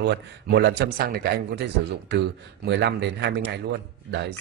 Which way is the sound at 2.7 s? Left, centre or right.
Right.